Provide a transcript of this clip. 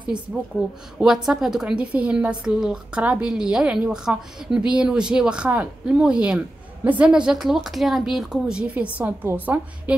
فيسبوك وواتساب، هذوك عندي فيه الناس القرابين ليا، يعني واخا نبين وجهي واخا، المهم مازال ما جات الوقت اللي غنبين لكم وجهي فيه 100%. يعني.